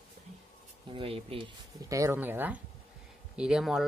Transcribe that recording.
ఇదిగో ఇప్పుడు ఈ టైర్ ఉంది కదా, ఇదే మోడల్.